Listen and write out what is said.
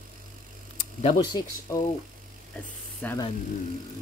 6607.